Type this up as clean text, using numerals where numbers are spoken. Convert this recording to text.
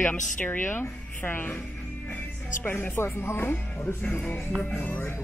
We got Mysterio from Spider-Man Far From Home. Oh, this is the Will Smith one, right?